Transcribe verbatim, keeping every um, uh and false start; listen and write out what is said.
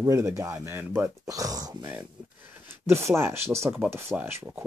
Rid of the guy, man. But, oh, man. The Flash. Let's talk about The Flash real quick.